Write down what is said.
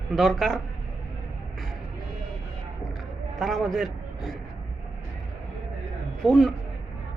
দরকার। তারা আমাদের ফোন।